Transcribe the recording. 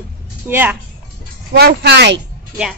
Yeah. Wrong height. Yeah.